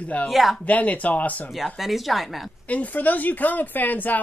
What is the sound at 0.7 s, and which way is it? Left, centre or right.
Speech, left.